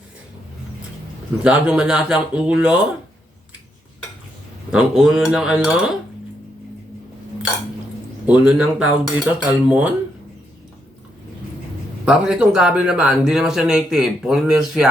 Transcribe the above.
Masyadong malasa ang ulo. Ang ulo ng ano? Ulo ng tawag dito, salmon. Tapos itong gabi naman, hindi naman siya native. Foreigner siya.